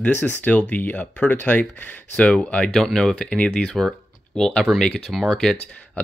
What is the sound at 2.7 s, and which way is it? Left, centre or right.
Speech, centre.